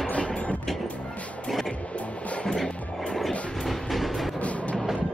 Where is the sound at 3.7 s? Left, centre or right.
Centre.